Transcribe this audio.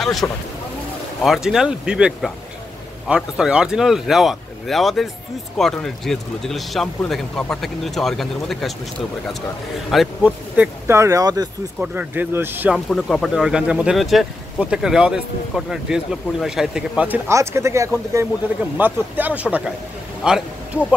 1300 টাকা। Original Bibek brand, sorry original রেওয়াতের Swiss কটনের ড্রেসগুলো, যেগুলো সম্পূর্ণ দেখেন কপারটা কিন্তু হচ্ছে অর্গানজার মধ্যে কাশ্মীর সুতোর উপরে কাজ করা। আর এই প্রত্যেকটা রেওয়াতের সুইস কটনের ড্রেসগুলো সম্পূর্ণ কপারের অর্গানজার মধ্যে রয়েছে। প্রত্যেকটা রেওয়াতের সুইস কটনের ড্রেসগুলো পূর্ণিমা শাড়ি থেকে পাচ্ছেন আজকে থেকে, এখন থেকে, এই মুহূর্তে থেকে মাত্র 1300 টাকায়। আর